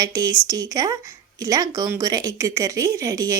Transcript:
టేస్టీగా ఇలా గోంగూర egg curry ready.